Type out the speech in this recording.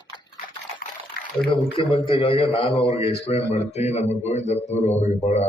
ಅಂದ್ರೆ ಮುಖ್ಯಮಂತ್ರಿಗಳಿಗೆ ನಾನು ಅವ್ರಿಗೆ ಎಕ್ಸ್ಪ್ಲೈನ್ ಮಾಡ್ತೀನಿ. ನಮ್ಮ ಗೋವಿಂದಪ್ಪನವರು ಅವ್ರಿಗೆ ಬಹಳ.